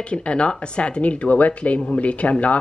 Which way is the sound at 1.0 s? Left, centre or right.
Left.